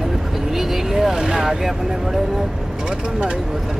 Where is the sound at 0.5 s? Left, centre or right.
Centre.